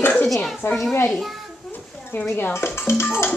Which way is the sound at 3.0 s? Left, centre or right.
Left.